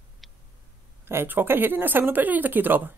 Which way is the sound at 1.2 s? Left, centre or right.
Right.